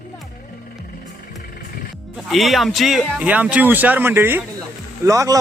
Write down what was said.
ही आमची हुशार मंडळी. लॉक.